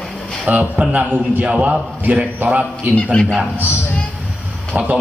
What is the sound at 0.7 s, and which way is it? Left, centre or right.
Speech, right.